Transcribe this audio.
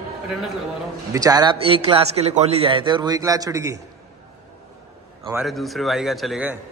Attendance लगवा रहा हूँ। बेचारा आप एक क्लास के लिए कॉलेज आए थे और वही क्लास छुट गई। हमारे दूसरे भाई का चले गए।